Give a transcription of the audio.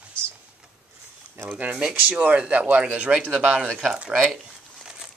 Now we're going to make sure that that water goes right to the bottom of the cup, right?